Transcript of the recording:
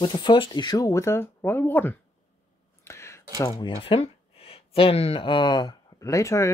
With the first issue with a Royal Warden. So we have him. Then later.